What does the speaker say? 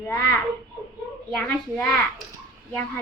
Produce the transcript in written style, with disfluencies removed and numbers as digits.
ยาฆ่าเชื้อ ยาพา